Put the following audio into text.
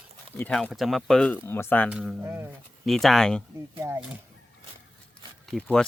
อีเฒ่าก็จะมาปลื้มว่าซั่น เออ ดีใจ ดีใจ ที่ผัว